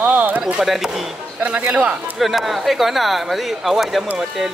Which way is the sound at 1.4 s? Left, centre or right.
Right.